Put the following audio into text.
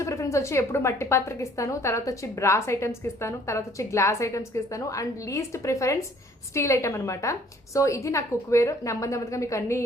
Preference వచ్చి ఎప్పుడు మట్టి పాత్రకి ఇస్తాను, తర్వాత వచ్చి బ్రాస్ ఐటమ్స్కి ఇస్తాను, తర్వాత వచ్చి గ్లాస్ ఐటమ్స్కి ఇస్తాను, and least preference steel item అనమాట. సో ఇది నా కుక్వేర్. నెమ్మది నెమ్మదిగా మీకు అన్ని